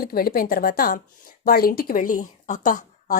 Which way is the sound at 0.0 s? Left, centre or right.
Left.